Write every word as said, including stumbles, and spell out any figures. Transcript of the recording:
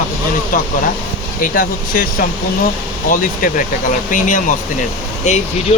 আপনাদের জন্য স্টক করা। এটা হচ্ছে সম্পূর্ণ অলিভ টাইপের একটা কালার, প্রিমিয়াম মসলিনের। এই ভিডিও।